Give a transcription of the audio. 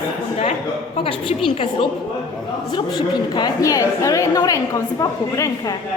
Sekundę. Pokaż, przypinkę zrób. Zrób przypinkę. Nie, jedną ręką, z boku, rękę.